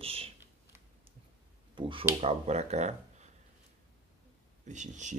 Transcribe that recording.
Puxou o cabo para cá. Vixe,